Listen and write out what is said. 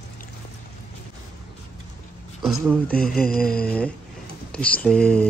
ཨོ་དེ། བཀྲ་ཤིས་བདེ་ལེགས།